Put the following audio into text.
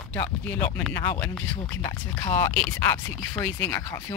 Up the allotment now and I'm just walking back to the car. It is absolutely freezing. I can't feel